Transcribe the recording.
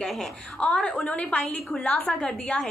गए हैं और उन्होंने फाइनली खुलासा कर दिया है।